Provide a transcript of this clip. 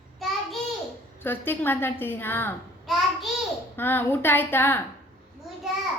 ಸ್ವಸ್ತಿಕ್ ಮಾತಾಡ್ತಿದ್ದೀನಿ. ಹಾಂ, ಊಟ ಆಯ್ತಾ?